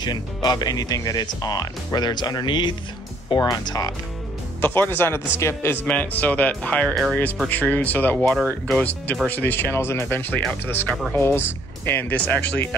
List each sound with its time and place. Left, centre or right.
0.0 s speech: left
3.3 s speech: left
4.6 s a man's voice: left
5.9 s speech: centre